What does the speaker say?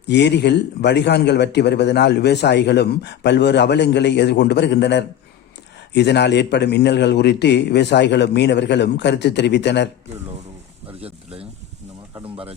ஏரிகள் வடிகான்கள் வற்றி வருவதனால் விவசாயிகளும் பல்வேறு அவலங்களை எதிர்கொண்டு வருகின்றனர். இதனால் ஏற்படும் இன்னல்கள் குறித்து விவசாயிகளும் மீனவர்களும் கருத்து தெரிவித்தனர். ஒரு வருஷத்துலையும் இந்த மாதிரி கடும்.